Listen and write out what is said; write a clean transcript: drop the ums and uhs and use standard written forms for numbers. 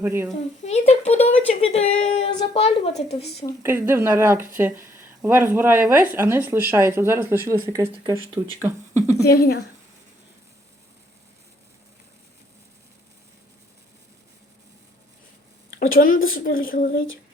Горіло. Мені так подобається запалювати то все. Якась дивна реакція. Верх згорає весь, а низ лишається. От зараз лишилася якась така штучка. Фігня. А чого надо собі горить?